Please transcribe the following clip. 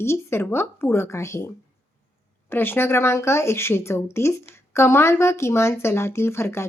सर्व पूरक आहे. प्रश्न क्रमांक 134, कमाल व किमान चलातील फरकाची.